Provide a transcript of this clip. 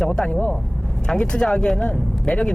저것도 아니고 장기 투자하기에는 매력이.